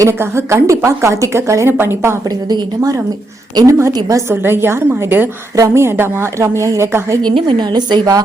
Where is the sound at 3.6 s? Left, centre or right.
Right.